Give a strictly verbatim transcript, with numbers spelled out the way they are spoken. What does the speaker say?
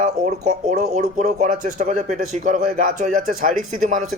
ওর ওর ওর উপরেও করার চেষ্টা করছে, পেটে শিকড় হয়ে গাছ হয়ে যাচ্ছে। শারীরিক স্থিতি মানসিক।